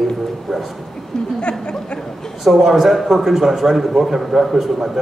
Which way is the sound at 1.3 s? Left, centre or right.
Left.